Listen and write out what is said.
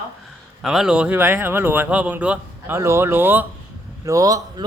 เอามาโหลพี่ไว้ เอามาโหลให้พ่อเบิ่งดู เอาโหล โหล โหล